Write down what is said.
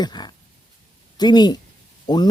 হ্যাঁ, তিনি অন্য।